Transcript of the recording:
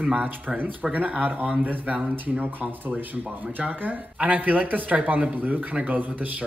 Match prints. We're gonna add on this Valentino Constellation bomber jacket. And I feel like the stripe on the blue kind of goes with the shirt.